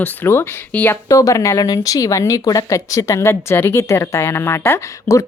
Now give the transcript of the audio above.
ఈ అక్టోబర్ నెల నుంచి ఇవన్నీ కూడా ఖచ్చితంగా జరిగి తీరుతాయన్నమాట.